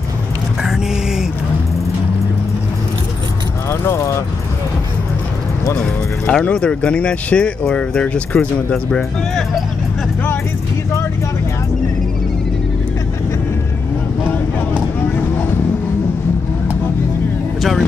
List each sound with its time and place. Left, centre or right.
3.8 s speech: left
5.8 s speech: centre
17.6 s vehicle: centre